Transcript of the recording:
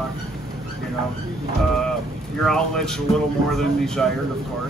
You know, your outlet's a little more than desired, of course.